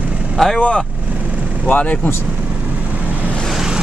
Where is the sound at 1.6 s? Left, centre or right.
Left.